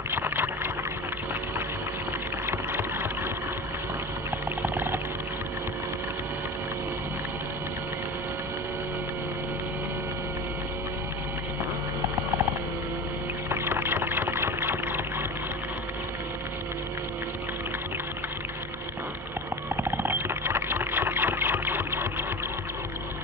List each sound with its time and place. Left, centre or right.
0.1 s liquid: right
2.5 s a sound: right
13.5 s music: right
19.8 s engine: right